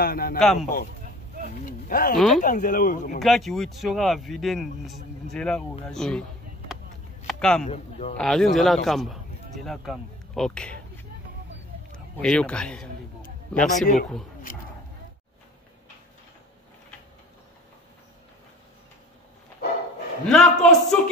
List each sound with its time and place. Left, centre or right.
0.0 s speech: left
0.4 s speech: centre
1.7 s speech: left
2.1 s speech: centre
2.4 s speech: left
3.2 s speech: centre
7.2 s speech: centre
7.6 s a man's voice: left
8.2 s speech: centre
12.2 s speech: centre
20.2 s speech: centre